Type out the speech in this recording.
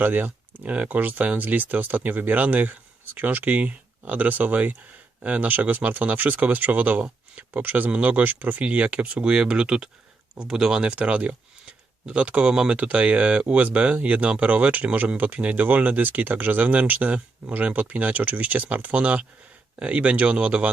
Radia, korzystając z listy ostatnio wybieranych, z książki adresowej naszego smartfona. Wszystko bezprzewodowo, poprzez mnogość profili, jakie obsługuje Bluetooth wbudowany w te radio. Dodatkowo mamy tutaj USB 1 amperowe, czyli możemy podpinać dowolne dyski, także zewnętrzne. Możemy podpinać oczywiście smartfona i będzie on ładowany.